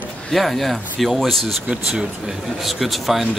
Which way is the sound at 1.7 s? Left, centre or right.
Centre.